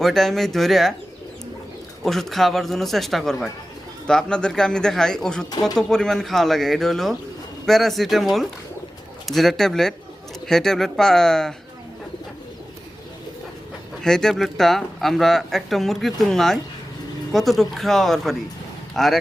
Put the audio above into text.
ওই টাইমেই ধরে ওষুধ খাওয়াবার জন্য চেষ্টা করবাই। তো আপনাদেরকে আমি দেখাই ওষুধ কত পরিমাণ খাওয়া লাগে। এটা হলো প্যারাসিটামল যেটা ট্যাবলেট, সেই ট্যাবলেটটা আমরা একটা মুরগির তুলনায় কতটুকু খাওয়ার পারি। আর।